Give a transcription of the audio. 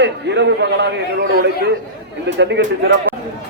இரவு பகலாக எங்களோடு உழைத்து இந்த ஜல்லிக்கட்டு சிறப்பு.